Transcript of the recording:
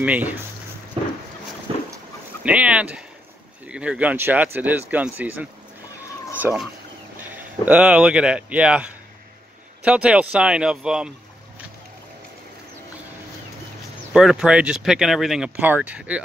Me. And you can hear gunshots. It is gun season. So, look at that. Yeah. Telltale sign of bird of prey just picking everything apart.